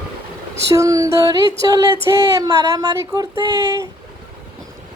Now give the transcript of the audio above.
সুন্দরী চলেছে মারামারি করতে।